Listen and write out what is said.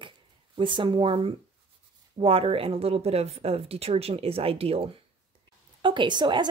with some warm water and a little bit of detergent is ideal. Okay, so as